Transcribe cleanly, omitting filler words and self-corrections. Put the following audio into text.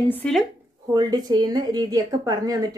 പെൻസിലും ഹോൾഡ് ചെയ്യുന്ന രീതിയൊക്കെ പറഞ്ഞു തന്നിട്ടുണ്ട്.